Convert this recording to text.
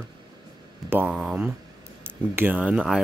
Bomb, gun. I